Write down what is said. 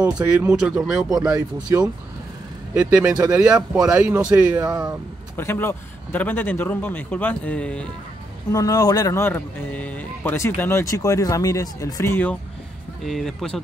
Seguir mucho el torneo por la difusión. Te mencionaría por ahí, no sé. Por ejemplo, de repente te interrumpo, me disculpas, unos nuevos goleros, ¿no? Por decirte, ¿no? El chico Eric Ramírez, el Frío, después.